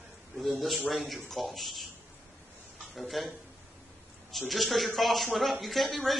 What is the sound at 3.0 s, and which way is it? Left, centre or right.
Speech, centre.